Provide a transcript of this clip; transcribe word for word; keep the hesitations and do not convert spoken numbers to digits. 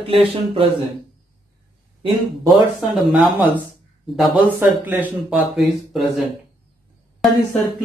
Circulation present. In birds and mammals, double circulation pathway is present. Circulation.